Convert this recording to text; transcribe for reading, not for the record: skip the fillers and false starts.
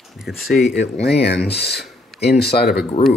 You can see it lands inside of a groove.